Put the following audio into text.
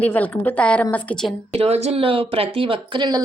Welcome to Tayaramma's kitchen. ఈ రోజుల్లో ప్రతి ఒక్కరిళ్ళ.